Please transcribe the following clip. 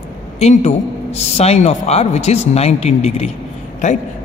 Into sine of R, which is 19 degree, right?